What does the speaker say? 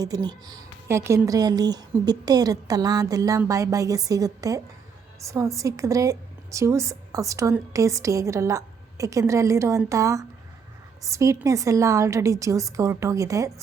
ಇದ್ದೀನಿ. ಯಾಕೆಂದರೆ ಅಲ್ಲಿ ಬಿತ್ತೆ ಇರುತ್ತಲ್ಲ, ಅದೆಲ್ಲ ಬಾಯಿ ಬಾಯಿಗೆ ಸಿಗುತ್ತೆ. ಸೊ ಸಿಕ್ಕಿದ್ರೆ ಜ್ಯೂಸ್ ಅಷ್ಟೊಂದು ಟೇಸ್ಟಿಯಾಗಿರಲ್ಲ, ಏಕೆಂದರೆ ಅಲ್ಲಿರುವಂಥ ಸ್ವೀಟ್ನೆಸ್ ಎಲ್ಲ ಆಲ್ರೆಡಿ ಜ್ಯೂಸ್ಗೆ ಹೊರಟೋಗಿದೆ.